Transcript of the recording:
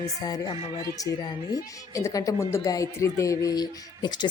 ఈసారి అమ్మవారి చీర అని. ఎందుకంటే ముందు గాయత్రి దేవి, నెక్స్ట్.